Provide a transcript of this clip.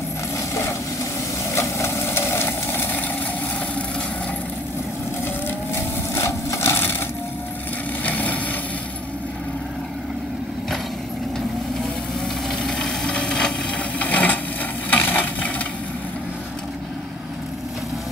(no speech)